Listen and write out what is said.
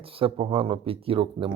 Все погано, п'ятірок немає.